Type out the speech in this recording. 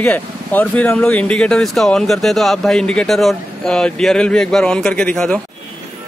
ठीक है। और फिर हम लोग इंडिकेटर इसका ऑन करते हैं, तो आप भाई इंडिकेटर और DRL भी एक बार ऑन करके दिखा दो।